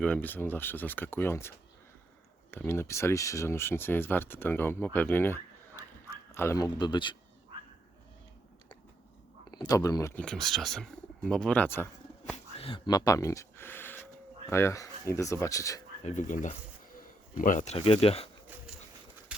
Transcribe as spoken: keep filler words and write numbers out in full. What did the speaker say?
Gołębie są zawsze zaskakujące. Tam mi napisaliście, że już nic nie jest warty ten gołąb. No pewnie nie. Ale mógłby być dobrym lotnikiem z czasem. Bo wraca. Ma pamięć. A ja idę zobaczyć, jak wygląda moja tragedia.